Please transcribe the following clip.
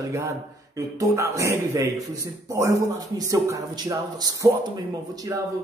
Ligado? Eu todo alegre, velho. Falei assim, pô, eu vou lá conhecer o cara, vou tirar umas fotos, meu irmão, vou tirar, vou.